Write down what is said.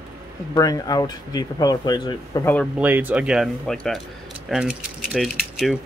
Bring out the propeller blades again like that, and they do.